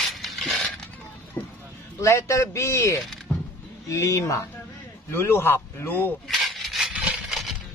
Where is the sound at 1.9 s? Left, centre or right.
Left.